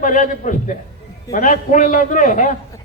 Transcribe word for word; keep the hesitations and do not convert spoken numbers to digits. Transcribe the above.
ಮರ್ಯಾದೆ ಪ್ರಶ್ನೆ. ಮನ್ಯಾಗ ಕೂಳಿಲ್ಲ ಅಂದ್ರು.